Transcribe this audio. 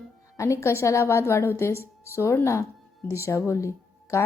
आणि कशाला वाद वाढवतेस, सोड ना, दिशा बोलली. काय?